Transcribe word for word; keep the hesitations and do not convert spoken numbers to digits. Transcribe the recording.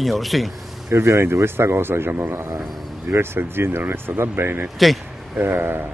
Signore, sì. E ovviamente questa cosa, diciamo, a diverse aziende non è stata bene. Sì. Eh,